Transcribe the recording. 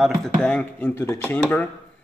Out of the tank into the chamber.